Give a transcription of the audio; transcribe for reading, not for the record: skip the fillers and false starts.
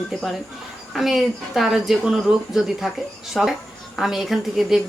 দিতে পারেন। আমি তার যে কোনো রোগ যদি থাকে সব আমি এখান থেকে দেখব।